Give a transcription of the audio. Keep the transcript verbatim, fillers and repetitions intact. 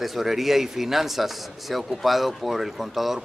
Tesorería y Finanzas se ha ocupado por el contador.